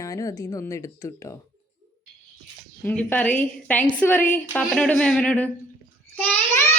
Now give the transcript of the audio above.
ഞാനും അതിൽ നിന്നൊന്ന് എടുത്തു കേട്ടോ. എങ്കിൽ പറയ്, thanks പറയ് പാപ്പനോടും മേമനോടും.